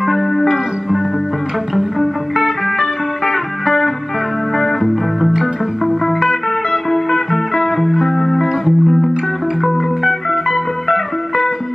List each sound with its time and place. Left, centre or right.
0.0 s music: centre
4.6 s music: centre
7.7 s music: centre